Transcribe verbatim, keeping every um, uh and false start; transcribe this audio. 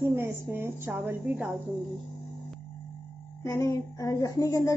ही मैं इसमें चावल भी डाल दूंगी। मैंने यखनी के अंदर।